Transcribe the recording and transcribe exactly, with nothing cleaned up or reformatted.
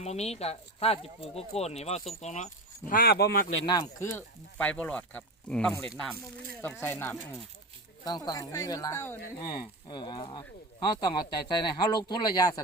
บ่มีก็ถ้าจะปลูกโกโก้นี่เว่าตรงๆเนาะถ้าบ่มักเล่นน้ำคือไปบ่รอดครับ ต้องเล่นน้ำต้องใส่น้ำเออ ต้องต้องมีเวลาเออเออเอาเอาเฮาต้องเอาใจใส่ในเฮาลงทุนระยะ